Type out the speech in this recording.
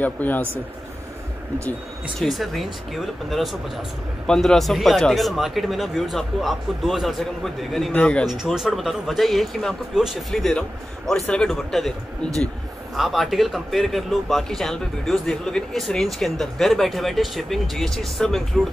आपको यहाँ से जी। इसकी सर रेंज केवल 1550 रुपये। 1550। आर्टिकल मार्केट में ना व्यूअर्स आपको 2000 से कम कोई देगा नहीं। मैं आपको शॉर्ट शॉर्ट बता रहा हूँ, वजह ये है कि मैं आपको प्योर शिफली दे रहा हूँ और इस तरह का दुपट्टा दे रहा हूँ जी। आप आर्टिकल कंपेयर कर लो, बाकी चैनल पे वीडियोस देख लो, लेकिन इस रेंज के अंदर घर बैठे बैठे शिपिंग GST सब इंक्लूड।